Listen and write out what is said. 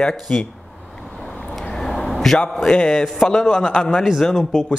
Aqui. Já falando, analisando um pouco.